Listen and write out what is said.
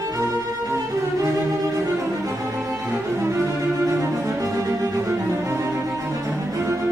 (no speech)